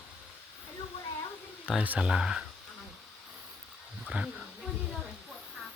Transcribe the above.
ใต้ศาลา ของพระ